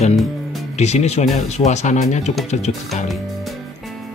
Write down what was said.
Dan di sini suasananya cukup sejuk sekali.